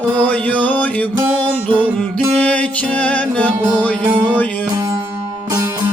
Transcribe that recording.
Oy oy, kondum dikene oy oy.